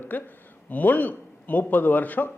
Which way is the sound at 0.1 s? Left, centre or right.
Left.